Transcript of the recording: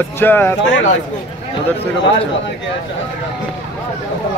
बच्चा है, मदरसे का बच्चा।